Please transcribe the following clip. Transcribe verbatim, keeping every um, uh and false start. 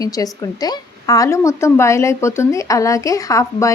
చేసుకుంటే ఆలు మొత్తం బాయిల్ అయిపోతుంది. అలాగే హాఫ్ బాయిల్.